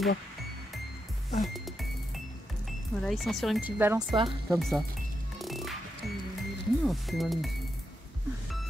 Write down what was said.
Voilà, ils sont sur une petite balançoire. Comme ça. Non, c'est mamie.